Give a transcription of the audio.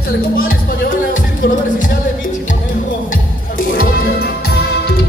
Échale, compa Alex, para que vayan al círculo a ver si sale pinche conejo. Al.